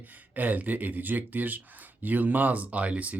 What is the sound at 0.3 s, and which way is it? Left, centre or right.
Speech, right.